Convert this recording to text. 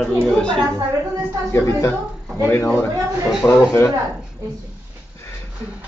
Rubio de Para saber dónde está el Y aquí está, sujeto, morena ahora. Por algo será. Eso.